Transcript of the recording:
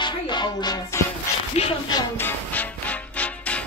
Turn your old ass around. You come home.